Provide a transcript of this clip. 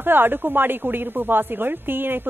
அடுக்குமாடி குடியிருப்பு வாசிகள் தீயணைப்பு.